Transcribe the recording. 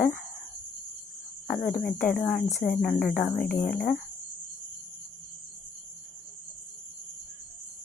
അതൊരു മെത്തേഡ് കാണിച്ചു തരുന്നുണ്ട് കേട്ടോ വീഡിയോയിൽ.